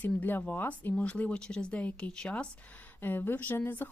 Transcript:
Для вас, і, можливо, через деякий час ви вже не захочете.